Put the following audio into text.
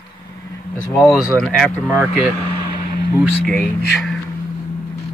as well as an aftermarket boost gauge.